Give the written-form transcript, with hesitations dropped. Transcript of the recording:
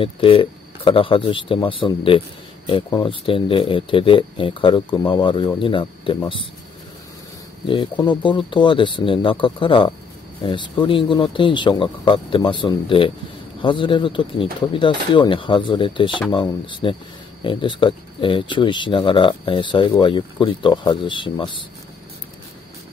てから外してますんで、この時点で手で軽く回るようになってます。で、このボルトはですね、中からスプリングのテンションがかかってますんで、外れるときに飛び出すように外れてしまうんですね。ですから、注意しながら、最後はゆっくりと外します。